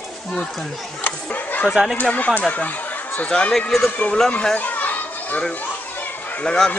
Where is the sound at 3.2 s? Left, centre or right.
Centre.